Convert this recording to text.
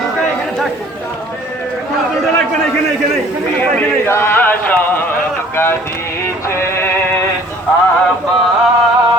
সব কাঁদিছে। আমার।